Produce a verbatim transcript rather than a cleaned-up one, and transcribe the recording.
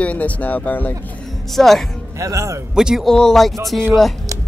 Doing this now, apparently. So, Hello. Would you all like to? Uh,